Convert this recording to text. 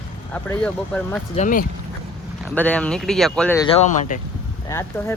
આપણે જો બપોરે મસ્ત જમી બધા એમ નીકળી ગયા કોલેજ જવા માટે. આજ તો હે.